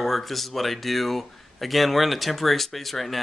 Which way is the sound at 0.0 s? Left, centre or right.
Centre.